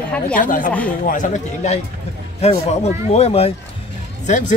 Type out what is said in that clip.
Chết rồi, không biết người ngoài sao nói chuyện đây. Thêm một phần ống trứng muối em ơi. Xem.